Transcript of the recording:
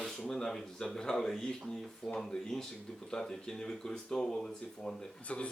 Що ми навіть забирали їхні фонди, інших депутатів, які не використовували ці фонди. Це.